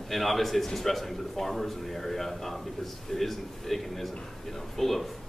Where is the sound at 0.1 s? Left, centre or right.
Centre.